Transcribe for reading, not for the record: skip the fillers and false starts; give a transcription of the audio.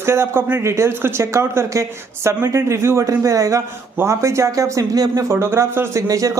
उसके बाद आपको अपने डिटेल्स को चेकआउट करके submit and review button पे रहेगा, वहां पे जाके आप सिंपली अपने फोटोग्राफ्स और सिग्नेचर को।